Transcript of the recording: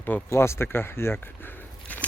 Пластика як.